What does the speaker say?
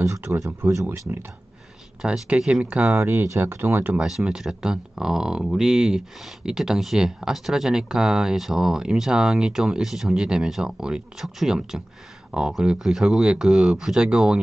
연속적으로 좀 보여주고 있습니다. 자, SK케미칼이 제가 그동안 좀 말씀을 드렸던 우리 이때 당시에 아스트라제네카에서 임상이 좀 일시 정지되면서 우리 척추염증 그리고 그 결국에 그 부작용이.